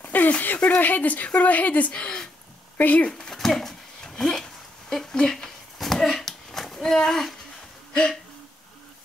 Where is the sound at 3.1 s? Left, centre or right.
Centre.